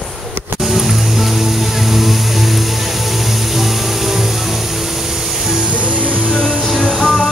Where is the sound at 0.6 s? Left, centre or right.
Centre.